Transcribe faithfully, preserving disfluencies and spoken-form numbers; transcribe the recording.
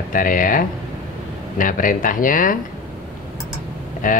Bentar ya. Nah, perintahnya.